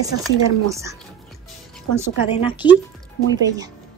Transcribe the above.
Es así de hermosa. Con su cadena aquí, muy bella.